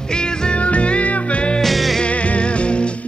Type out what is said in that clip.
Easy living.